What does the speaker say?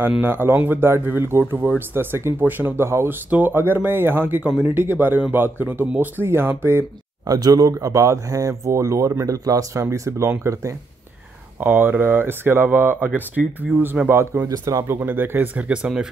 And along with that we will go towards the second portion of the house. तो अगर मैं यहाँ की कम्युनिटी के बारे में बात करूँ तो मोस्टली यहाँ पे जो लोग आबाद हैं वो lower middle class family से बिलोंग करते हैं। और इसके अलावा अगर स्ट्रीट व्यूज़ में बात करूँ, जिस तरह आप लोगों ने देखा इस घर के सामने।